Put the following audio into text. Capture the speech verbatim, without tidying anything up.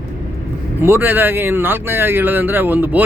ಮೂರನೇದಾಗಿ, ಇನ್ನು ನಾಲ್ಕನೇದಾಗಿ ಹೇಳೋದಂದರೆ ಒಂದು ಬೋರ್.